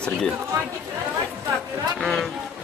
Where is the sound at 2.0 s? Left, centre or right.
Centre.